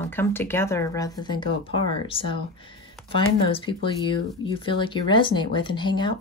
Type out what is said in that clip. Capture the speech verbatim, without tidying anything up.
Come together rather than go apart. So find those people you, you feel like you resonate with and hang out.